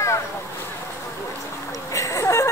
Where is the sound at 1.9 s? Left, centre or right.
Left.